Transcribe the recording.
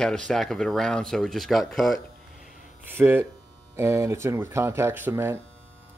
Had a stack of it around, so it just got cut, fit, and it's in with contact cement.